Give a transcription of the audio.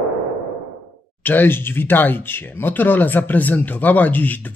Cześć, witajcie. Motorola zaprezentowała dziś